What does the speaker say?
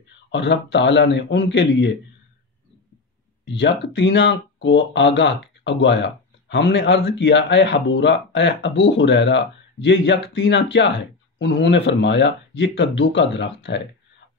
और रब ताला ने उनके लिए यकतीना को आगाह अगवाया। हमने अर्ज़ किया, ए अबू हुरैरा, ये यकतीना क्या है? उन्होंने फरमाया, ये कद्दू का दरख्त है।